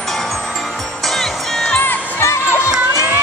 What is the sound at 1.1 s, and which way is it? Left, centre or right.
Music, centre.